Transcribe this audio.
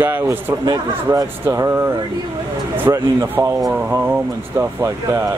Guy was making threats to her and threatening to follow her home and stuff like that.